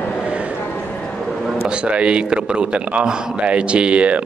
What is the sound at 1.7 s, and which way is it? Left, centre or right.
A man's voice, right.